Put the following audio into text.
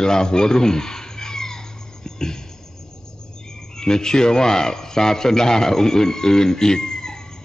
ลาหัวรุ่ง เชื่อว่าศาสดาองค์อื่นๆอีก